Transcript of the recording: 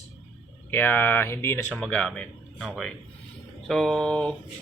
Kaya hindi na siya magamit. Okay. So,